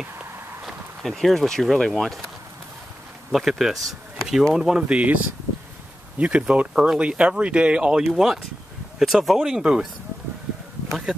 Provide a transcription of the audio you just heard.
And here's what you really want. Look at this. If you owned one of these, you could vote early every day all you want. It's a voting booth. Look at